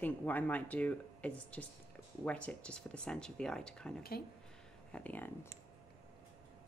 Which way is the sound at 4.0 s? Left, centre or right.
Left.